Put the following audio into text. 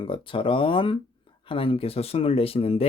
것처럼 하나님께서 숨을 내시는데.